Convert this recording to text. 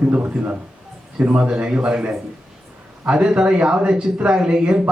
ತಿಂದು ಬಿಡ್ತೀನಿ ನಾನು, ಸಿನಿಮಾದಲ್ಲಿ ಆಗಲಿ ಹೊರಗಡೆ ಆಗಲಿ. ಅದೇ ಥರ ಯಾವುದೇ ಚಿತ್ರ ಆಗಲಿ ಏನು.